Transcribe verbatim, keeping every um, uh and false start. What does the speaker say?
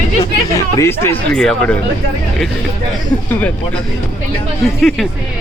రిజిస్ట్రేషన్కి అప్పుడు. పెళ్లి పనులన్నీ చేసే.